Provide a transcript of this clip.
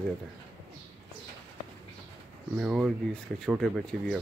ज़्यादा। मैं और भी इसके छोटे बच्चे भी।